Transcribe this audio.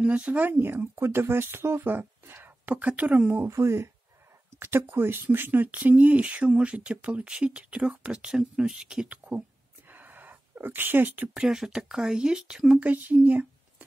Название, кодовое слово, по которому вы к такой смешной цене еще можете получить 3% скидку. К счастью, пряжа такая есть в магазине.